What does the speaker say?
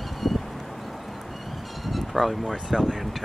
Probably more Thelian.